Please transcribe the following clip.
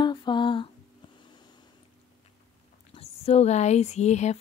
So guys, ये है।